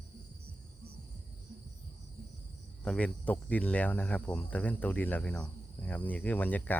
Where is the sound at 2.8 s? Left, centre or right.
Centre.